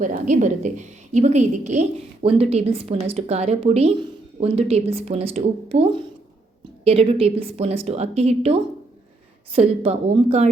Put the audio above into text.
ಆಗಿ ಬರುತ್ತೆ. ಇವಾಗ ಇದಕ್ಕೆ 1 ಟೇಬಲ್ ಸ್ಪೂನಷ್ಟು ಖಾರ ಪುಡಿ, 1 ಟೇಬಲ್ ಸ್ಪೂನಷ್ಟು ಉಪ್ಪು, 2 ಟೇಬಲ್ ಸ್ಪೂನಷ್ಟು ಅಕ್ಕಿ ಹಿಟ್ಟು, ಸ್ವಲ್ಪ ಓಂಕಾಳು.